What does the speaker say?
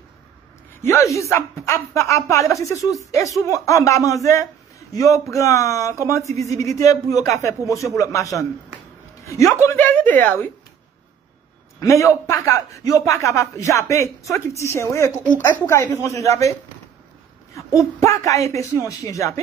Yo jis ap pale paske se sou e sou anba manzè yo pran kòman ti vizibilite pou yo ka fè pwomosyon pou lòt machann. Yo konn verite a wi. Men yo pa ka pa jape. Se yon ekip ti chen yo ye. Èske ou ka enpeche yon chen jape? Ou pa ka enpeche yon chen jape.